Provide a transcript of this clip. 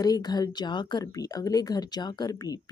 घर जाकर भी, अगले घर जाकर भी।